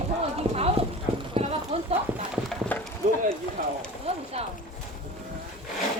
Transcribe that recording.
กินเขา กระว่าฝนตก ลุงเอ้ยกินข้าว เออผู้เจ้า